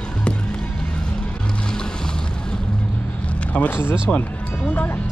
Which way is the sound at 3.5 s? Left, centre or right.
Left.